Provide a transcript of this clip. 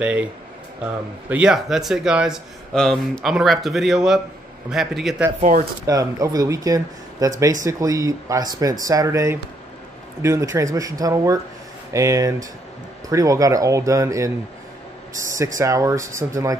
Bay. But yeah, that's it, guys. I'm gonna wrap the video up. I'm happy to get that far over the weekend. That's basically, I spent Saturday doing the transmission tunnel work and pretty well got it all done in 6 hours, something like